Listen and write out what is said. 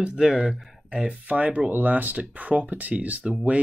Their fibroelastic properties, the way